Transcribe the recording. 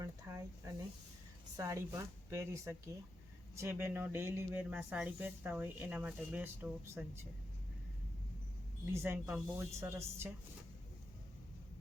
પણ થાય અને સાડી પણ પહેરી શકીએ. જે બહેનો ડેઇલી વેરમાં સાડી પહેરતા હોય એના માટે બેસ્ટ ઓપ્શન છે. ડિઝાઇન પણ બહુ જ સરસ છે.